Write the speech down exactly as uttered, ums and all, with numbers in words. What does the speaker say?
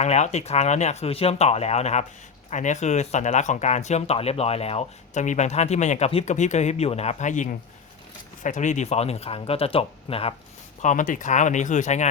แล้วติดค้างแล้วเนี่ยคือเชื่อมต่อแล้วนะครับ อันนี้คือสัญลักษณ์ของการเชื่อมต่อเรียบร้อยแล้ว จะมีบางท่านที่มันยังกระพริบกระพริบกระพริบอยู่นะครับ ให้ยิง Factory Default หนึ่งครั้งก็จะจบนะครับ พอมันติดค้างแบบนี้คือใช้งาน